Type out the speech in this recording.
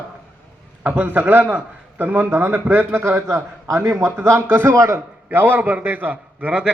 आपण सगळ्यांना तन्मन धनाने प्रयत्न करायचा आणि मतदान कसं वाढेल यावर भर द्यायचा. घरात.